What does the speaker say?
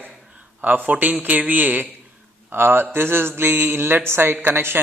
14 kVA. This is the inlet side connection.